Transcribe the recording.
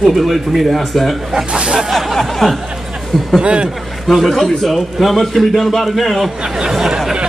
A little bit late for me to ask that. Not much can be done about it now.